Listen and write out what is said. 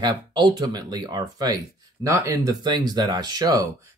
Have ultimately our faith, not in the things that I show,